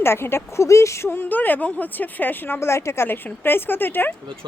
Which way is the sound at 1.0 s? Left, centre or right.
Left.